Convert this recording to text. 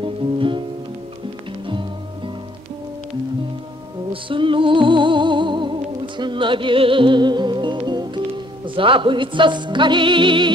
Уснуть навек, забыться скорее.